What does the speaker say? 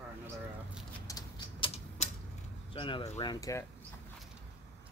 Another Ramcat.